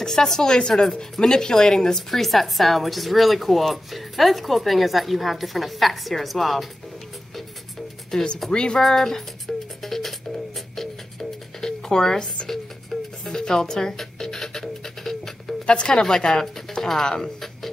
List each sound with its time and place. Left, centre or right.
0.0 s a woman's voice: centre
8.1 s speech: left
8.7 s speech: centre
9.5 s music: left
9.8 s music: centre
15.6 s a woman's voice: left